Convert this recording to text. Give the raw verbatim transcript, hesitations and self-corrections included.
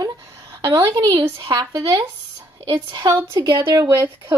I'm only going to use half of this. It's held together with